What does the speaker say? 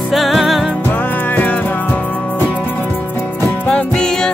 Sind. Wenn wir